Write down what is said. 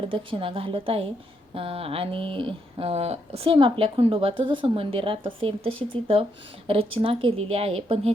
प्रदक्षिणा घालत आहे. आणि सेम आपल्या खंडोबाचं जसं मंदिर राहतं सेम तशीच इथं रचना केलेली आहे. पण हे.